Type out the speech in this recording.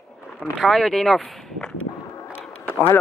I'm tired enough. Oh, hello.